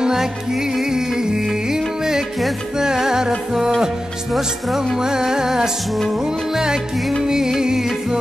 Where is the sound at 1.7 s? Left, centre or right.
Centre.